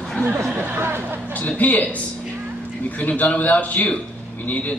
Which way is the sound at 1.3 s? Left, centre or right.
Left.